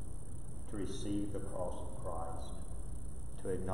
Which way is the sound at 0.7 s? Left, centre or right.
Centre.